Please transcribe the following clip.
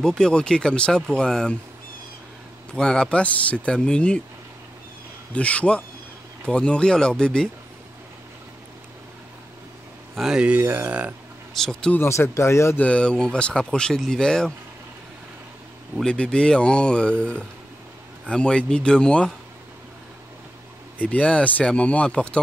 Beau perroquet comme ça pour un rapace, c'est un menu de choix pour nourrir leur bébé. Hein, et surtout dans cette période où on va se rapprocher de l'hiver, où les bébés ont un mois et demi, 2 mois, eh bien c'est un moment important.